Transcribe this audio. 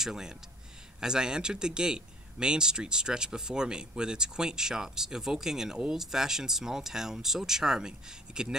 As I entered the gate, Main Street stretched before me with its quaint shops, evoking an old-fashioned small town so charming it could